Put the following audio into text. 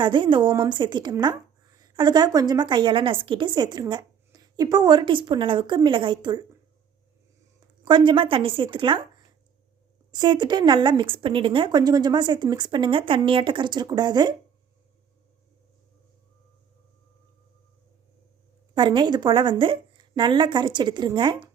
அது இந்த ஓமம் சேர்த்திட்டோம்னா அதுக்காக கொஞ்சமாக கையால் நசுக்கிட்டு சேர்த்துருங்க. இப்போ 1 டீஸ்பூன் அளவுக்கு மிளகாய்த்தூள், கொஞ்சமாக தண்ணி சேர்த்துக்கலாம். சேர்த்துட்டு நல்லா மிக்ஸ் பண்ணிவிடுங்க. கொஞ்சம் கொஞ்சமாக சேர்த்து மிக்ஸ் பண்ணுங்கள், தண்ணியாட்ட கரைச்சிடக்கூடாது. பாருங்கள், இது போல் வந்து நல்லா கரைச்சி எடுத்துருங்க.